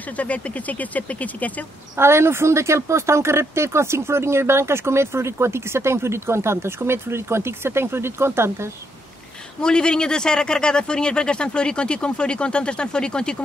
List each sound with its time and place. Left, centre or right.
0.0 s speech: left
2.0 s speech: right
9.6 s speech: centre